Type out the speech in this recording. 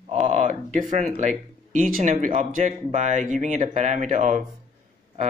different, like each and every object by giving it a parameter of